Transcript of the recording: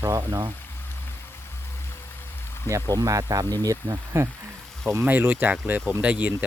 เพราะเนาะ เนี่ยผมมาตามนิมิตนะ ผมไม่รู้จักเลย ผมได้ยินแต่